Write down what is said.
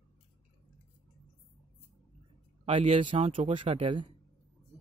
Alia shang chokosh khatia.